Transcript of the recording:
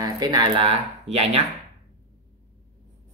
Cái này là dài nhất.